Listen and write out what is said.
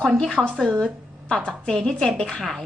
คนที่เขาซื้อต่อจากเจนที่เจนไปขาย